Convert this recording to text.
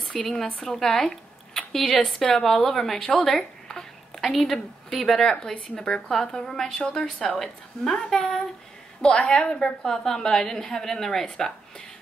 Feeding this little guy. He just spit up all over my shoulder. I need to be better at placing the burp cloth over my shoulder, so it's my bad. Well, I have the burp cloth on, but I didn't have it in the right spot.